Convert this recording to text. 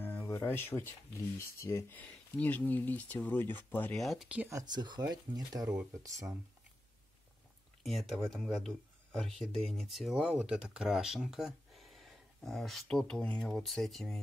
Выращивать листья. Нижние листья вроде в порядке, отсыхать не торопятся. И это в этом году орхидея не цвела. Вот эта крашенка. Что-то у нее вот с этими.